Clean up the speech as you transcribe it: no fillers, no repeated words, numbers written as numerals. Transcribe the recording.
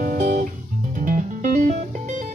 (no speech)